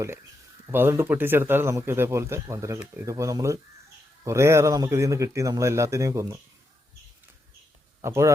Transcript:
അപ്പോൾ അതുകൊണ്ട് പൊട്ടിച്ചെടുത്താൽ നമുക്ക് ഇതേപോലത്തെ വണ്ടിനെ കിട്ടും. ഇതിപ്പോൾ നമ്മൾ കുറേയേറെ നമുക്കിതിൽ നിന്ന് കിട്ടി, നമ്മളെല്ലാത്തിനെയും കൊന്നു.